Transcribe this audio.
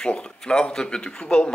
Vlog. Vanavond heb je natuurlijk voetbal.